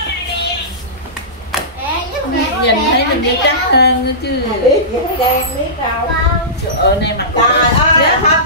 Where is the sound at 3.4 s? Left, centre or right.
Left.